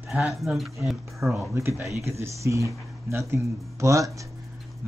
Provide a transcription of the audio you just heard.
Platinum and Pearl. Look at that. You can just see nothing but